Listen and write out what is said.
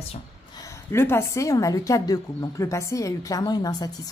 Le passé, on a le 4 de coupe. Donc le passé, il y a eu clairement une insatisfaction.